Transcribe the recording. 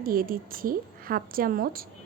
দিয়ে দিচ্ছি হাফ চামচ।